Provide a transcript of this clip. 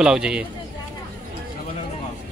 Blouse है ये।